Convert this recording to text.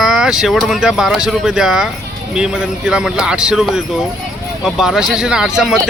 शेवट म्हणत्या 1200 रुपये द्या. मी मग तिला म्हटलं 800 रुपये देतो. मग 1200चे आणि 800 मध्ये.